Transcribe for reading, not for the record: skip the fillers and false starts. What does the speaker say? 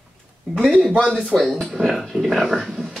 Glee, Born This Way. Yeah, you can have her.